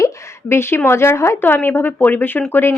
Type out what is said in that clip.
বেশি মজার হয়। তো আমি এভাবে পরিবেশন করে।